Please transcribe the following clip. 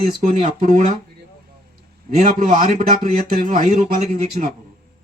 తీసుకొని అప్పుడు కూడా నేను అప్పుడు ఆర్ఎంపీ డాక్టర్ చేస్తాను, 5 రూపాయలకి ఇంజక్షన్ అప్పుడు.